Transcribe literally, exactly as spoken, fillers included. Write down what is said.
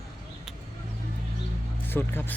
สุดครับ